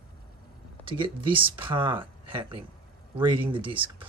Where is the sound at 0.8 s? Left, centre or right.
Right.